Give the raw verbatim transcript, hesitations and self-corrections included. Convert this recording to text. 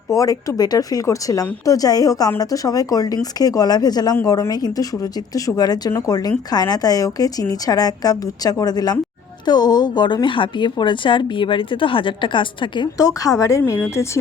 পর একটু better feel করছিলাম। তো যাই হোক, আমরা তো সবাই কোল্ড ড্রিঙ্কস খেয়ে গলা ভেজালাম গরমে, কিন্তু সুরজিৎ তো সুগারের জন্য কোল্ড ড্রিঙ্কস খায় না, তাই ওকে চিনি ছাড়া এক কাপ দুধ চা করে দিলাম। তো ও গরমে হাঁপিয়ে পড়েছে, আর বিয়ে বাড়িতে তো হাজারটা কাজ থাকে। তো খাবারের মেনুতে ছিল।